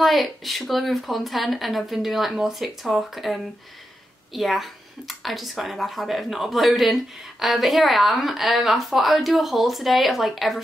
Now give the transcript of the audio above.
Like struggling with content and I've been doing like more TikTok and yeah, I just got in a bad habit of not uploading. But here I am. I thought I would do a haul today of like everything.